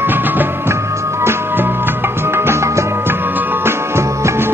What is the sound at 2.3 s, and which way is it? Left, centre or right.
Music, right.